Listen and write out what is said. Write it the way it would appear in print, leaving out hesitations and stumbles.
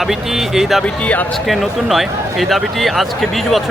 এই দাবিটি আজকে নতুন নয়, এই দাবিটি আজকে 20 বছর।